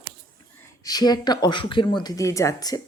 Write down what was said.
সে একটা অসুখের মধ্যে দিয়ে যাচ্ছে।